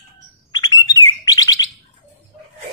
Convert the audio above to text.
(no speech)